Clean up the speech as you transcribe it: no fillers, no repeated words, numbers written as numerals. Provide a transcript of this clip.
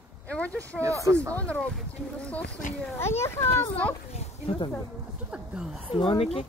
Я бачу, що слон робить, він засосує пісок і на себе. Слоники.